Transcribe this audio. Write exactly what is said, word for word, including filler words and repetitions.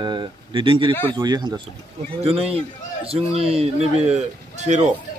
दैदेनगिरिफोर जयै हान्जा सुरदों। दिनै जोंनि नैबे थेर'।